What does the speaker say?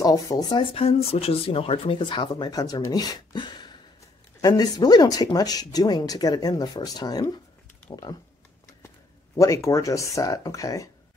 All full-size pens, which is, you know, hard for me because half of my pens are mini. And these really don't take much doing to get it in the first time. Hold on. What a gorgeous set. Okay.